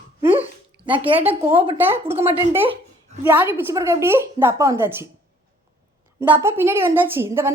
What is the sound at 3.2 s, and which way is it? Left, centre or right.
A woman's voice, centre.